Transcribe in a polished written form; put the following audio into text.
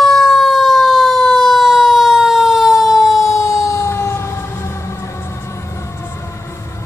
(no speech)